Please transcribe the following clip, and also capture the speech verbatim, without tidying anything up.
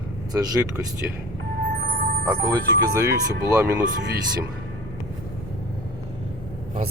Це жидкості. А коли тільки завівся, була мінус вісім. А